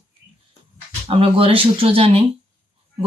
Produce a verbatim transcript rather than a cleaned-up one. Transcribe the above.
আমরা গড়ের সূত্র জানি।